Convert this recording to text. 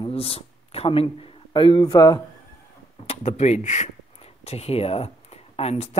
Coming over the bridge to here, and